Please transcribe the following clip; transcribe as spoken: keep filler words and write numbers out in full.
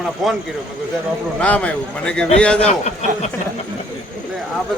Phone કર્યો, મેં કીધું, સાહેબ, આપણું નામ આવ્યું. મને કે વ્યાજ આવો. એટલે આ બધા.